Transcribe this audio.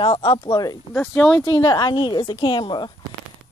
I'll upload it. That's the only thing that I need is a camera.